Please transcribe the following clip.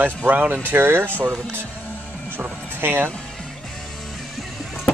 Nice brown interior, sort of a tan.